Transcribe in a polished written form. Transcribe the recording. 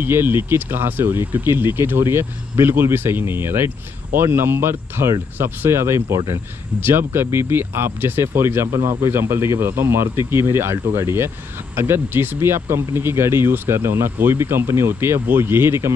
ये लीकेज कहाँ से हो रही है, क्योंकि लीकेज हो रही है बिल्कुल भी सही नहीं है, राइट। और नंबर थर्ड सबसे ज़्यादा इंपॉर्टेंट, जब कभी भी आप जैसे फॉर एग्जांपल मैं आपको एग्जांपल देके बताता हूँ, मारुति की मेरी आल्टो गाड़ी है, अगर जिस भी आप कंपनी की गाड़ी यूज़ कर रहे हो ना, कोई भी कंपनी होती है वो यही रिकमेंड।